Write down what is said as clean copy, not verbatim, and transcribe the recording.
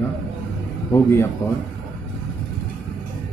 हो गया फ्रॉड।